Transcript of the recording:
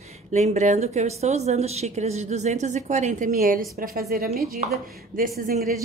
Lembrando que eu estou usando xícaras de 240 ml para fazer a medida desses ingredientes.